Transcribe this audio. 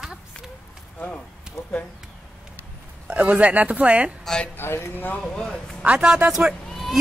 Oh, okay. Was that not the plan? I didn't know it was. I thought that's where.